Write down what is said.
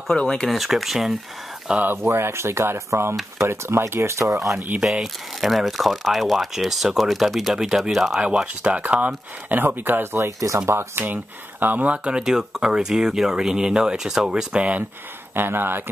I'll put a link in the description of where I actually got it from, but it's my gear store on eBay. And remember, it's called iWatchz, so go to www.iwatchz.com, and I hope you guys like this unboxing. I'm not going to do a review, you don't really need to know, it's just a wristband, and I